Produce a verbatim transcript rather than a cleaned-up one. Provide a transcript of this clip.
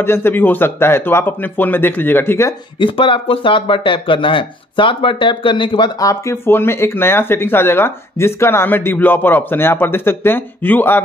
Version से भी हो सकता है, तो आप अपने फोन में देख लीजिएगा, ठीक है। इस पर आपको सात बार टैप करना है। सात बार टैप करने के बाद आपके फोन में एक नया सेटिंग्स आ जाएगा जिसका नाम है डेवलपर ऑप्शन। यहाँ पर देख सकते हैं you are.